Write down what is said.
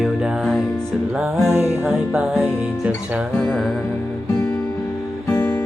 ยวดายสลายหายไปจากฉัน